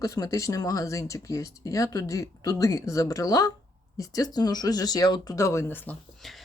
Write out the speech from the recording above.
Косметичний магазинчик є. Я туди забрела. Естественно, щось же ж я оттуда винесла.